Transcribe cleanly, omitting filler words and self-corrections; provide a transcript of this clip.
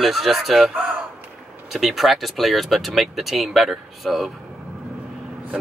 Is just to be practice players, but to make the team better. So.